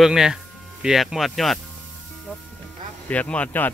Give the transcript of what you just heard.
บิ่งเนี่ย เปียกมอดยอด เปียกมอดยอด